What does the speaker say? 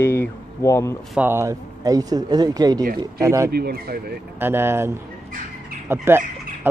158, is it JDB? Yeah, JDB 158. And then a bet.